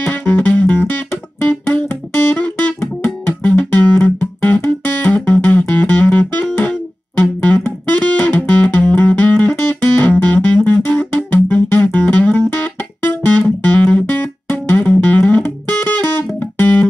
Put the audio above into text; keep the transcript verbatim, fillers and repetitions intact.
(no speech)